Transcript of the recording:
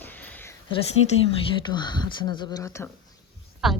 Зараз снідаємо, я йду Арсена забирати.